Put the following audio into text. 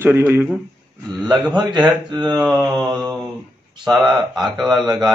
चोरी हुई है? लगभग जो है सारा आंकड़ा लगा।